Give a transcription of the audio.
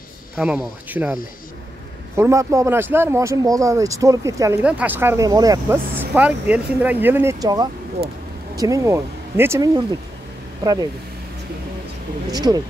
Tamom og'a, tushunarli. Hurmatli obunachilar, mashina bozorida ichi to'lib ketganligidan tashqarida ham olyapmiz. Spark Delfin rang, yili necha og'a? 10. 2010. Necha ming yurdik? Пробег i? 3 круг.